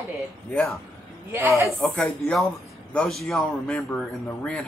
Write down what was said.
Yeah. Yes. Okay, do y'all, those of y'all remember in the rent